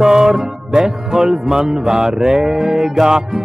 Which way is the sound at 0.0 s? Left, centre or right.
Centre.